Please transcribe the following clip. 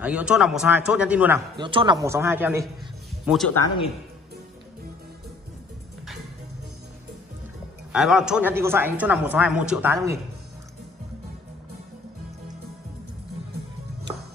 Đấy, chốt nào 162, chốt nhắn tin luôn nào. Chốt nào 162 cho em đi. 1.800.000. Đấy, có chốt nhắn tin có soạn, chốt nào 162 1.800.000.